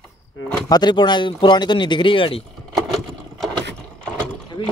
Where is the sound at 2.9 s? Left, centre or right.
Centre.